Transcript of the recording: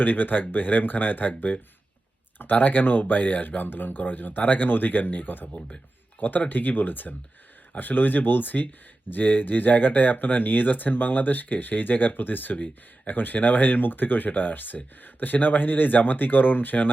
শরীফে থাকবে, হেরেমখানায় থাকবে, তারা কেন বাইরে আসবে আন্দোলন করার জন্য? তারা কেন অধিকার নিয়ে কথা বলবে? কথাটা ঠিকই বলেছেন। আসলে ওই যে বলছি যে, যে জায়গাটায় আপনারা নিয়ে যাচ্ছেন বাংলাদেশকে, সেই জায়গার প্রতিচ্ছবি। এখন সেনাবাহিনীর মুখ থেকেও সেটা আসছে। তো সেনাবাহিনীর এই জামাতিকরণ, সেনা